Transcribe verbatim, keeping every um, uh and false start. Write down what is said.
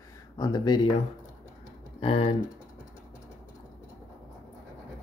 on the video. And.